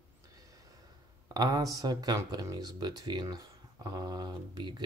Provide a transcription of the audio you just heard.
As a compromise between big